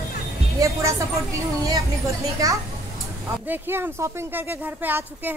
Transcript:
ये पूरा सपोर्ट की हुई है अपनी गोतनी का। अब देखिए हम शॉपिंग करके घर पे आ चुके हैं।